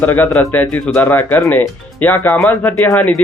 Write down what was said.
अंतर्गत रस्त्याची सुधारणा करणे या कामांसाठी हा निधी.